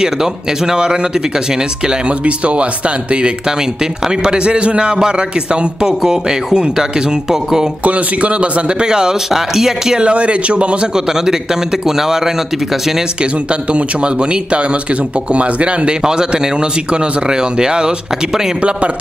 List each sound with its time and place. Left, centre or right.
0.0 s a man's voice: centre
2.0 s a man's voice: right
7.8 s a man's voice: right
8.8 s a man's voice: right
9.3 s speech: centre
9.9 s speech: right
11.1 s speech: centre
13.2 s speech: right
16.0 s a man's voice: right
18.6 s a man's voice: right